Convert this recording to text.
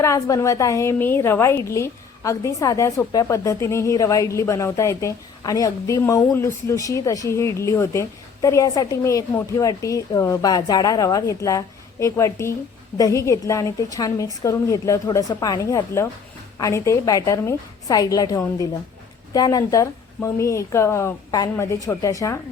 तर आज बनवत आहे मी रवा इडली. अगदी साध्या सोप्या पद्धतीने ही रवा इडली बनवता येते आणि अगदी मऊ लुसलुशीत अशी ही इडली होते. तर यासाठी मी एक मोठी वाटी जाडा रवा घेतला, एक वाटी दही घेतलं आणि ते छान मिक्स करून घेतलं. थोडंसं पाणी घातलं आणि ते बॅटर मी साईडला ठेवून दिलं. त्यानंतर मग मी एक पॅनमध्ये छोट्याशा